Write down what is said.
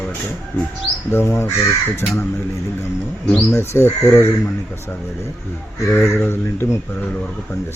కాబట్టి దోమ కొరుకు చాలా మేలు ఇది. గమ్ము వేస్తే ఎక్కువ రోజులు మనకి వస్తుంది. ఇది 25 రోజుల నుండి 30 రోజుల వరకు పనిచేస్తుంది.